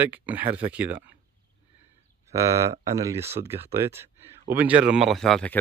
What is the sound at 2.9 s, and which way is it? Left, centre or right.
Speech, centre.